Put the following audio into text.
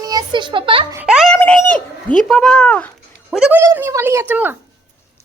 নিয়ে আসছিস পাপা? এই আমি নেইনি। ওই বাবা, ওই দেখো, ওই দেখো, নিয়ে পালিয়ে যাচ্ছে বাবা।